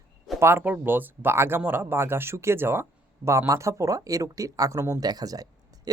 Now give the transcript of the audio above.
Purple ব্লজ বা আগামরা বা আগা শুকিয়ে যাওয়া বা মাথা পোড়া এই রোগটির আক্রমণ দেখা যায়।